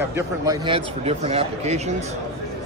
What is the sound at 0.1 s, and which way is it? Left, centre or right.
A man's voice, centre.